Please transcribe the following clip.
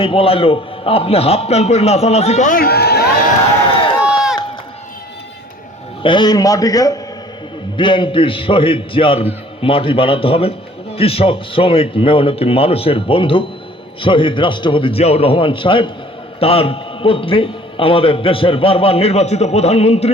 পলাইলো, আপনি half pant পরে নাচানাচি করেন। এই মাটিকে বিএনপির শহীদ জিয়ার মাটি বানাতে হবে। কৃষক, শ্রমিক, মেহনতি মানুষের বন্ধু শহীদ রাষ্ট্রপতি জিয়াউর রহমান সাহেব, তার পত্নী আমাদের দেশের বারবার নির্বাচিত প্রধানমন্ত্রী।